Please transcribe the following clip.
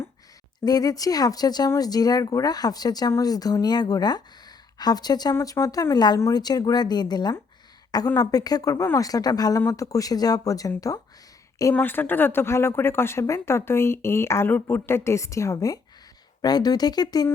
দিয়ে দিচ্ছি হাফ চা চামচ জিরার গুঁড়া, হাফ চা চামচ ধনিয়া গুঁড়া, হাফ চা চামচ মতো আমি লাল মরিচের গুঁড়া দিয়ে দিলাম। এখন অপেক্ষা করব মশলাটা ভালো মতো কষে যাওয়া পর্যন্ত। এই মশলাটা যত ভালো করে কষাবেন ততই এই আলুর পুরটা টেস্টি হবে। প্রায় 2 থেকে 3